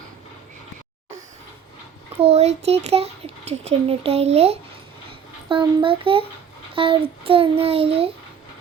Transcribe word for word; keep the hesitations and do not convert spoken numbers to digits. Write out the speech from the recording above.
കോഴിത്തീറ്റ ഇട്ടിട്ടുണ്ട് കേട്ടോ. അതിൽ പമ്പൊക്കെ അടുത്ത് തന്നെ അതിൽ.